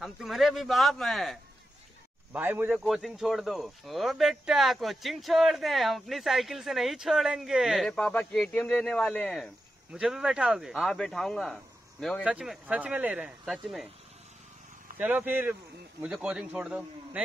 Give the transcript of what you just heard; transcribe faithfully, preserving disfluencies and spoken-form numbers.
हम तुम्हारे भी बाप हैं। भाई मुझे कोचिंग छोड़ दो। ओ बेटा कोचिंग छोड़ दे, हम अपनी साइकिल से नहीं छोड़ेंगे। मेरे पापा केटीएम लेने वाले हैं। मुझे भी बैठाओगे? हाँ बैठाऊंगा। सच में? सच में ले रहे हैं? सच में। चलो फिर मुझे कोचिंग छोड़ दो। नहीं।